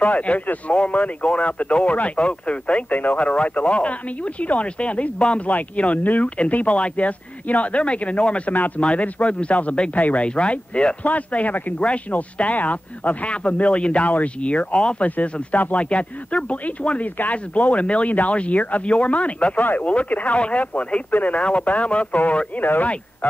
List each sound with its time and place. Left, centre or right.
0.0 s speech: left
8.5 s speech: left
8.8 s a man's voice: left
11.1 s speech: left
15.0 s speech: left
22.6 s speech: left